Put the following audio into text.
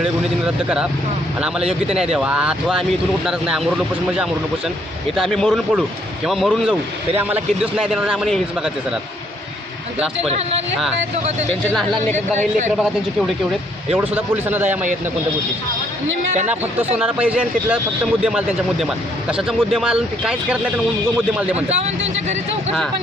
सगळे गुन्हे त्यांनी रद्द करा आणि आम्हाला योग्य ते न्याय द्यावा, अथवा आम्ही इथून उठणारच नाही. आमरण उपोषण म्हणजे आमरण उपोषण. इथं आम्ही मरून पडू किंवा मरून जाऊ तरी आम्हाला किती दिवस न्याय देणार नाही, आम्हाला हेच बघायचं सर. लास्टपर्यंत. हां, त्यांचे लहान लहान लेकर बघा, हे लेकरं बघा त्यांचे केवढे केवढे आहेत. एवढं सुद्धा पोलिसांना दया येत नाही कोणत्या गोष्टीची. त्यांना फक्त सोनार पाहिजे आणि तिथलं फक्त मुद्देमाल, त्यांच्या मुद्देमाल कशाचा मुद्देमाल ते काहीच करत नाही, त्यांना मुद्देमाल दे म्हणतात. जाऊन त्यांच्या घरी चौकशी पण.